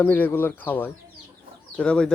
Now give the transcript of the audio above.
আমি রেগুলার খাওয়াই। তো এরা।